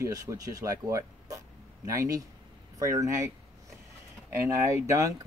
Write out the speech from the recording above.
Which is like what, 90 Fahrenheit. And I dunk.